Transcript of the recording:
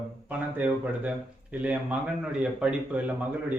பணம் தேவைப்படுது, இல்லை என் மகனுடைய படிப்பு, இல்லை மகளுடைய